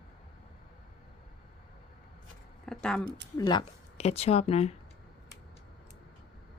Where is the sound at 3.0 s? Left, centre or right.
Right.